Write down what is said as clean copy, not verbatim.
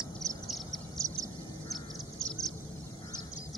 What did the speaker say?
(no speech)